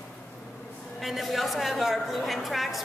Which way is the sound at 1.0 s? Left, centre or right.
Centre.